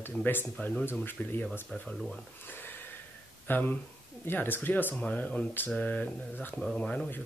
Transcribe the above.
Im besten Fall Nullsummenspiel eher was bei verloren. Ja, diskutiert das doch mal und sagt mir eure Meinung. Ich würde